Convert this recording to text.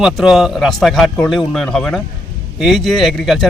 মাত্র রাস্তাঘাট করলে উন্নয়ন হবে না। এই যে এগ্রিকালচার।